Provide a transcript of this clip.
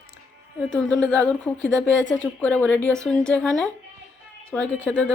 তুলতুলে দাদুর খুব খিদে পেয়েছে, চুপ করে রেডিও শুনছে এখানে। সবাইকে খেতে দেবো।